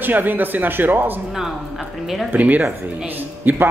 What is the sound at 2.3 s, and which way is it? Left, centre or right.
A man's voice, right.